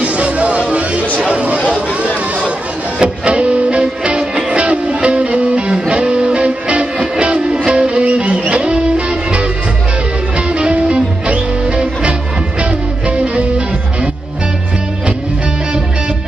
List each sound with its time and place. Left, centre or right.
0.0 s music: right
1.2 s chatter: right
3.0 s music: right
10.5 s music: right